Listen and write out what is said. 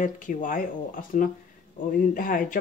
Kii waaye oo asna oo idin dhahayo.